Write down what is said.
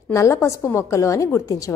నల్ల పసుపు మొక్కలు అని గుర్తించవచ్చు.